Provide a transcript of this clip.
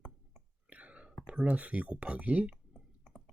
플러스 2 곱하기.